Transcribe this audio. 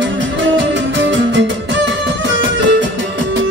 (no speech)